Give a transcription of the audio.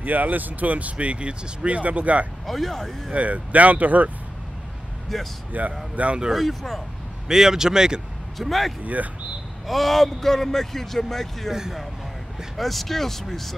Yeah, I listened to him speak. He's just a reasonable guy. Oh, yeah. Yeah, down to earth. Yes. Yeah, down to earth. Where you from? Me, I'm Jamaican. Jamaican? Yeah. Oh, I'm going to make you Jamaican now, man. Excuse me, sir.